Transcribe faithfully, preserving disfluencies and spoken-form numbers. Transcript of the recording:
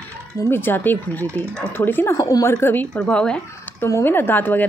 मुँह में जाते ही भूल रही थी। और थोड़ी सी ना उम्र का भी प्रभाव है, तो मुँह में ना दांत वगैरह।